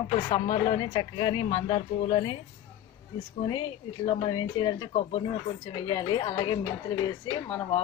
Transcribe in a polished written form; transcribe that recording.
ఇప్పుడు సమ్మర్లోనే చక్కగాని మందార పువ్వులని తీసుకొని వీటిలో మనం ఏం చేయాలంటే కొబ్బరి నూనె కొంచెం వేయాలి. అలాగే మెంతులు వేసి మనం.